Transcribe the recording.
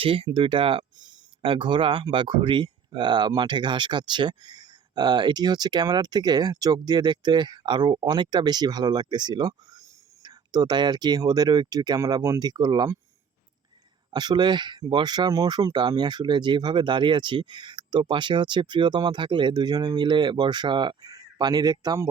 দুইটা ঘোড়া বা ঘুড়ি মাঠে ঘাস খাচ্ছে। এটি হচ্ছে ক্যামেরার থেকে চোখ দিয়ে দেখতে আরো অনেকটা বেশি ভালো লাগতেছিল। তো তাই আর কি ওদেরও একটু ক্যামেরা বন্দি করলাম। আসলে বর্ষার মৌসুমটা আমি আসলে যেভাবে দাঁড়িয়ে আছি, তো পাশে হচ্ছে প্রিয়তমা থাকলে দুজনে মিলে বর্ষা পানি দেখতাম।